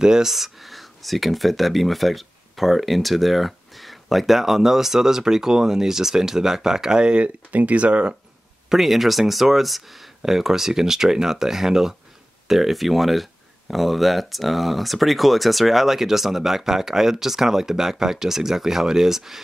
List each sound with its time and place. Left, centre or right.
0.0 s speech: centre
8.6 s speech: centre